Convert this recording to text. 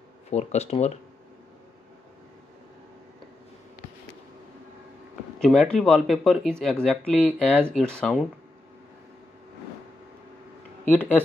for customer. Geometry wallpaper is exactly as it sounds. It